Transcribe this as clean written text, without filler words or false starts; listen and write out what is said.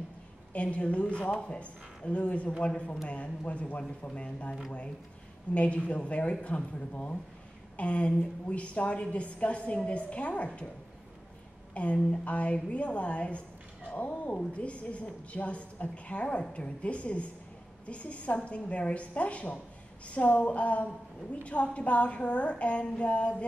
Into Lou's office. Lou is a wonderful man, was a wonderful man, by the way. He made you feel very comfortable. And we started discussing this character. And I realized, oh, this isn't just a character. This is something very special. So we talked about her, and